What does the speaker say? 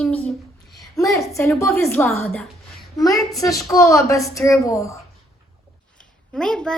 Сім'ї. Мир — це любов і злагода. Мир — це школа без тривог. Ми.